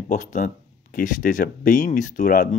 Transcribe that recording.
Importante que esteja bem misturado.